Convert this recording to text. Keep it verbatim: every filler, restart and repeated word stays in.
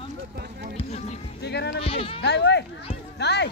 के गर न बिपिन दाइ, ओइ दाइ।